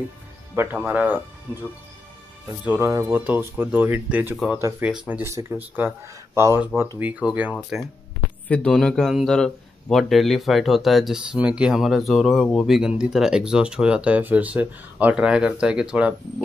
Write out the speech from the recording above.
But हमारा जो ज़ोरो है वो तो उसको 2 हिट दे चुका होता है फेस में, जिससे कि उसका पावर्स बहुत वीक हो गए होते हैं। फिर दोनों के अंदर बहुत डेडली फाइट होता है, जिसमें कि हमारा ज़ोरो है वो भी गंदी तरह एग्जॉस्ट हो जाता है फिर से, और ट्राई करता है कि थोड़ा।